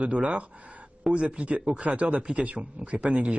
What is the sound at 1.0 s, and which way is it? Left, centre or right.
Speech, right.